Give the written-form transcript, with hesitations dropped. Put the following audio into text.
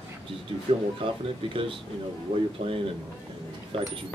Do you feel more confident because, you know, the way you're playing and the fact that you